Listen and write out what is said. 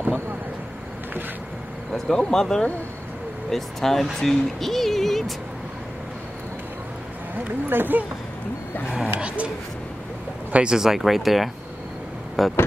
Let's go, mother. It's time to eat. Place is like right there, but.